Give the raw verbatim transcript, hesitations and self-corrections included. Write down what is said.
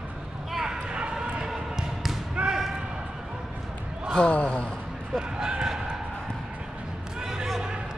Oh.